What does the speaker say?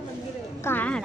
काळा.